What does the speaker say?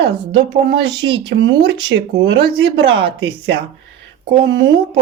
Допоможіть Мурчику розібратися, кому